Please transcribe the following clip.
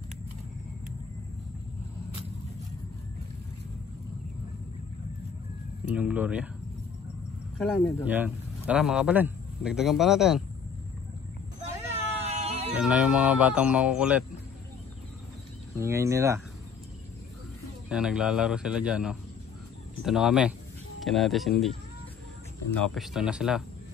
Yun yung Gloria. Kailangan ito. Yan. Tara mga kabalen, dagdagan pa natin. Yan na yung mga batang makukulit. Ingay nila. Yan, naglalaro sila dyan, no. Dito na kami. Kina Ate Cindy. Yan, nakapesto na sila.